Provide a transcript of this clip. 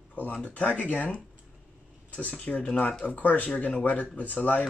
Pull on the tag again to secure the knot. Of course, you're going to wet it with saliva.